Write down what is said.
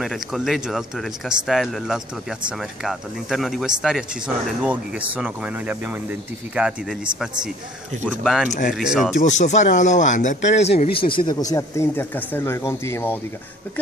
Era il collegio, l'altro era il castello e l'altro Piazza Mercato. All'interno di quest'area ci sono dei luoghi che sono, come noi li abbiamo identificati, degli spazi urbani irrisolti. Ti posso fare una domanda? Per esempio, visto che siete così attenti al Castello dei Conti di Modica, perché